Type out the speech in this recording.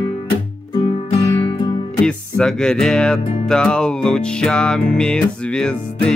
И согрета лучами звезды.